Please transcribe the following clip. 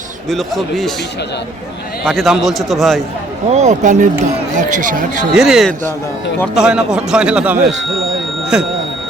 2,20,000। পাটি দাম বলছে তো ভাই। ও পানির দাম 160। এ রে দাদা, পড়তে হয় না, পড়তে হয় না দামে।